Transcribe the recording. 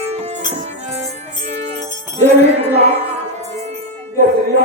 దేవి.